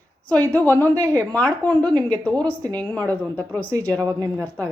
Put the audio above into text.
So ಇದು ಒಂದೊಂದೇ ಮಾಡಿಕೊಂಡು ನಿಮಗೆ ತೋರಿಸ್ತೀನಿ ಹೆಂಗೆ ಮಾಡೋದು ಅಂತ ಪ್ರೊಸೀಜರ್, ಅವಾಗ ನಿಮ್ಗೆ ಅರ್ಥ ಆಗುತ್ತೆ.